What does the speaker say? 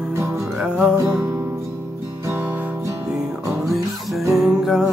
Around. The only thing.